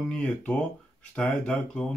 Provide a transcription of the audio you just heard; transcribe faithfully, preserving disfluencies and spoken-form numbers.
Nije to. Šta je dakle?